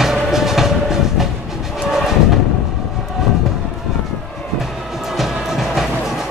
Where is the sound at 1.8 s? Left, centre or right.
Centre.